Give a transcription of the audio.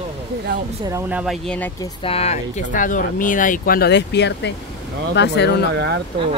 Será una ballena que está dormida y cuando despierte va a ser un lagarto.